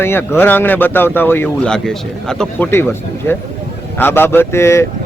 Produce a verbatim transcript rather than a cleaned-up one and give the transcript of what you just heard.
અહીંયા ઘર આંગણે બતાવતા હોય એવું લાગે છે. આ તો ખોટી વસ્તુ છે. આ બાબતે.